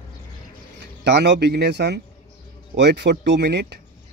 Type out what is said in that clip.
Turn off ignition, wait for 2 minutes.